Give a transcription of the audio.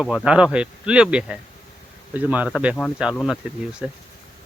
વધારો હોય એટલે બેહે. હજુ મારે તો બેસવાનું ચાલુ નથી થયું છે.